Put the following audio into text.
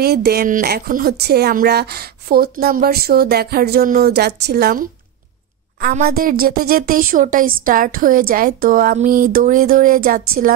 দেন এখন হচ্ছে আমরা 4th number show দেখার জন্য যাচ্ছিলাম। আমাদের যেতে যেতেই শোটা স্টার্ট হয়ে যায়, তো আমি দৌড়ে দৌড়ে যাচ্ছিলাম।